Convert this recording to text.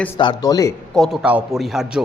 তার দলে কতটা অপরিহার্য।